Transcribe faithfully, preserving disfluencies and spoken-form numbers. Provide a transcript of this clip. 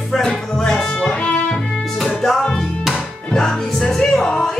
Friend for the last one. This is a donkey. And donkey says, hee-haw.